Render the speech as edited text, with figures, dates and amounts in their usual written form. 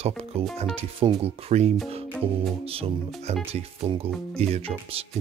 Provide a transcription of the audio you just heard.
Topical antifungal cream or some antifungal eardrops.